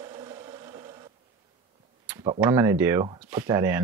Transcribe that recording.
But what I'm going to do is put that in.